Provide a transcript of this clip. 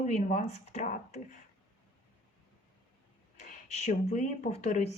Він вас втратив. Що ви, повторюсь,